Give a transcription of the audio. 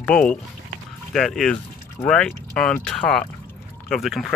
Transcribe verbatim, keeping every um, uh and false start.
Bolt that is right on top of the compressor.